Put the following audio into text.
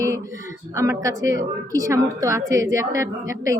আমার কাছে কী সামর্থ্য আছে যে একটা একটা।